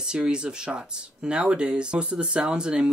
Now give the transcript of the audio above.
series of shots. Nowadays, most of the sounds in a